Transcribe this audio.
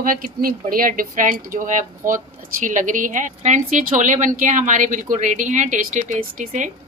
है कितनी बढ़िया डिफरेंट जो है बहुत अच्छी लग रही है। फ्रेंड्स ये छोले बनके हमारे बिल्कुल रेडी हैं, टेस्टी टेस्टी से।